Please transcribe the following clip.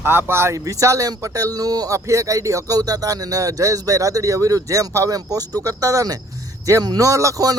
આ વિશાલ એમ પટેલનું આ ફેક આઈડી હકવતા હતા અને જયેશભાઈ રાદડિયા વિરુદ્ધ જેમ ફાવે એમ પોસ્ટો કરતા હતા ને, જેમ ન લખવાનું.